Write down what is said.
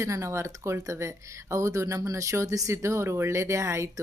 ನಾವು ಅರ್ಥಕೊಳ್ತೇವೆ, ಹೌದು, ನಮ್ಮನ್ನು ಶೋಧಿಸಿದ್ದು ಅವರು ಒಳ್ಳೆಯದೇ ಆಯಿತು.